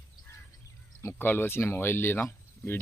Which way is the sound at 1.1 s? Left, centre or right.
Left.